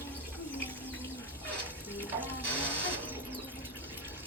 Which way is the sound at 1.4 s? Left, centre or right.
Centre.